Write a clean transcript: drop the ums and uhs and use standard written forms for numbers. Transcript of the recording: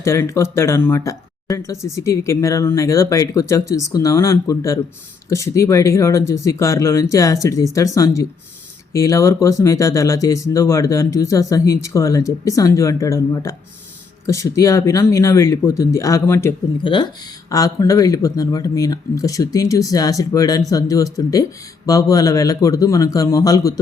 రెస్టారెంట్కి వస్తాడనమాట. రెస్టారెంట్లో సీసీటీవీ కెమెరాలు ఉన్నాయి కదా, బయటకు వచ్చాక చూసుకుందామని అనుకుంటారు. ఇక శృతి బయటికి రావడం చూసి కారులో నుంచి యాసిడ్ తీస్తాడు సంజు. ఏ లవర్ కోసం అయితే అది అలా చేసిందో వాడు దాన్ని చూసి అసహించుకోవాలని చెప్పి సంజు అంటాడు అనమాట. ఇక శృతి ఆపినా మీనా వెళ్ళిపోతుంది. ఆగమని చెప్తుంది కదా, ఆగకుండా వెళ్ళిపోతుంది అనమాట మీనా. ఇంకా శృతిని చూసి యాసిడ్ పోయడానికి సంజు వస్తుంటే, బాబు అలా వెళ్ళకూడదు, మనం మొహాలు గుర్తు.